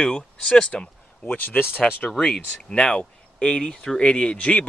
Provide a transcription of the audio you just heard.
system, which this tester reads. Now, 80 through 88G.